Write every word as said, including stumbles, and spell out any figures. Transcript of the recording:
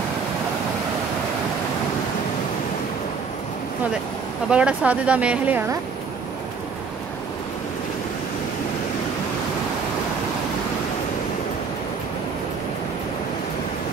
അതെ, അപകട സാധ്യതാ മേഖലയാണ്.